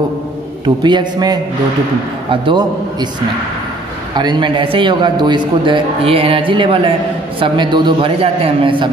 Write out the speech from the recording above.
2px में, 2 2p और 2 इसमें। अरेंजमेंट ऐसे ही होगा, 2 इसको ये एनर्जी लेवल है, सब में 2 2 भरे जाते हैं, मैं सब।